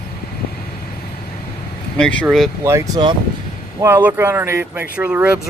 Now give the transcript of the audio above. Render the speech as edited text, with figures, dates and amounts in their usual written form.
Make sure it lights up. Want to look underneath, make sure the ribs